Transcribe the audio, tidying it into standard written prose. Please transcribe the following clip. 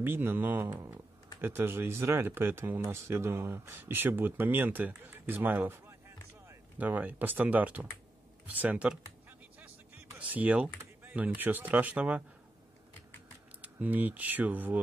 Обидно, но это же Израиль, поэтому у нас, я думаю, еще будут моменты. Измайлов. Давай, по стандарту. В центр. Съел, но ничего страшного. Ничего.